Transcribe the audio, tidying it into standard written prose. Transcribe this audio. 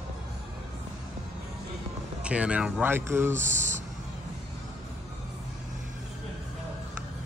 Can-Am Rikers.